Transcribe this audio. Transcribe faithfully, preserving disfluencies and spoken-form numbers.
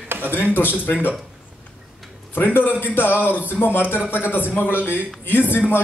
ಹದಿನೆಂಟು ವರ್ಷದ friend friend ಅನ್ನೋದಕ್ಕಿಂತ ಅವ್ರು ಸಿನಿಮಾ ಮಾಡ್ತಾ ಇರತಕ್ಕಂಥ ಸಿನಿಮಾಗಳಲ್ಲಿ ಈ ಸಿನಿಮಾ.